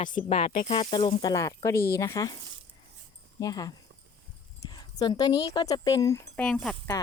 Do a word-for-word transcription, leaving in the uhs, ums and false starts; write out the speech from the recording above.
สิบบาทได้ค่าตะลงตลาดก็ดีนะคะ เนี่ยค่ะ ส่วนตัวนี้ก็จะเป็นแปลงผักกาด